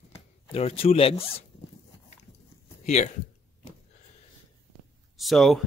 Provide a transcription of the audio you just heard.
There are two legs here. So